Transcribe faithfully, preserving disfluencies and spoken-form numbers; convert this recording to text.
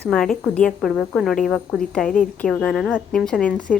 ಮಾಡಿ ಕುದಿಯೋಕೆ ಬಿಡಬೇಕು. ನೋಡಿ, ಇವಾಗ ಕುದೀತಾ ಇದೆ. ಇದಕ್ಕೆ ಇವಾಗ ನಾನು ಹತ್ತು ನಿಮಿಷ ನೆನೆಸಿ.